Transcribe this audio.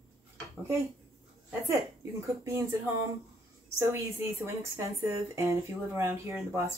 Okay, that's it. You can cook beans at home. So easy, so inexpensive, and if you live around here in the Boston